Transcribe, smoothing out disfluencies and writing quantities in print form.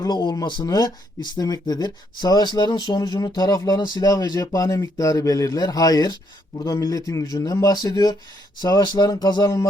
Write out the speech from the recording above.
Olmasını istemektedir. Savaşların sonucunu tarafların silah ve cephane miktarı belirler. Hayır. Burada milletin gücünden bahsediyor. Savaşların kazanılması